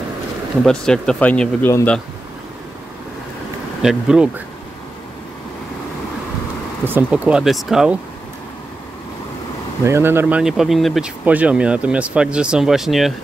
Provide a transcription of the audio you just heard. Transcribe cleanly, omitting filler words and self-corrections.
Zobaczcie, jak to fajnie wygląda. Jak bruk. To są pokłady skał. No i one normalnie powinny być w poziomie, natomiast fakt, że są właśnie